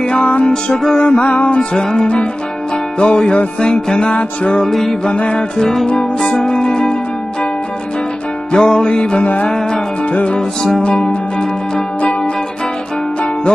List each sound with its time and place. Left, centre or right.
0.0 s music: left
0.5 s music: centre
1.2 s music: left
3.0 s music: left
4.6 s music: centre
5.1 s music: left
5.6 s music: centre
5.9 s music: left
8.5 s music: centre
9.2 s music: left
10.8 s music: left